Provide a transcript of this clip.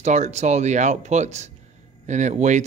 Starts all the outputs and it waits.